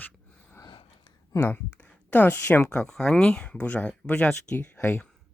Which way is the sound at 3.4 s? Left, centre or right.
Left.